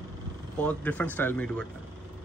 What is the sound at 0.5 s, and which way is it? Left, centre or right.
Speech, centre.